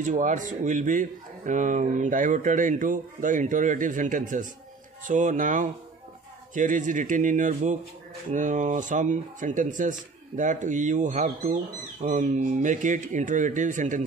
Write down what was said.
Words will be diverted into the interrogative sentences. So now here is written in your book some sentences that you have to make it interrogative sentence.